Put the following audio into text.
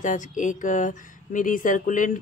आज एक मेरी सर्कुलेंट।